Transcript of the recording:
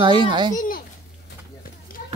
Ahí, ahí.